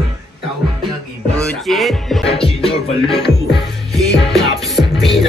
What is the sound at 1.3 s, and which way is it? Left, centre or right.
A man's voice, centre.